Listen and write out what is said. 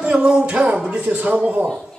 Me a long time to get this humble heart.